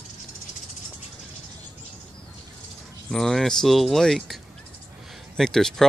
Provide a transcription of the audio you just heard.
Nice little lake. I think there's probably